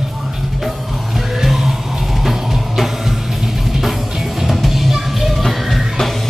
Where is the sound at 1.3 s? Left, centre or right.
Centre.